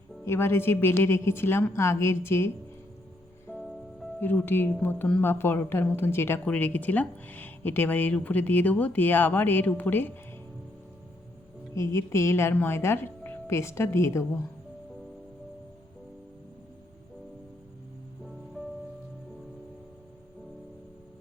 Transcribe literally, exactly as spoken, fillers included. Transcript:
এবারে যে বেলে রেখেছিলাম আগের যে রুটির মতন বা পরোটার মতন যেটা করে রেখেছিলাম, এটা এবার এর উপরে দিয়ে দেবো। দিয়ে আবার এর উপরে এই যে তেল আর ময়দার পেস্টটা দিয়ে দেবো।